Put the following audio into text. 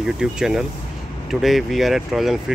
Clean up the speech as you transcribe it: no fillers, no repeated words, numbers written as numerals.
YouTube channel. Today we are at Royal Enfield.